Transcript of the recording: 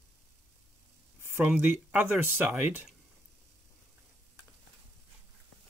From the other side,